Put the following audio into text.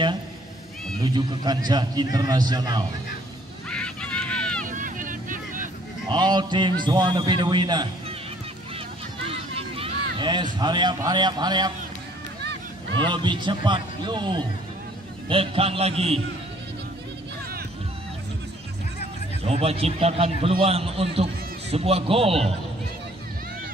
Menuju ke kancah internasional. All teams want to be the winner. Yes, hurry up, hurry up, hurry up. Lebih cepat, yo. Tekan lagi. Coba ciptakan peluang untuk sebuah gol.